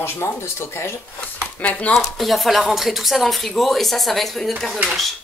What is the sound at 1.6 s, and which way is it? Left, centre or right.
Speech, left.